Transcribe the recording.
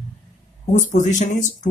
whose position is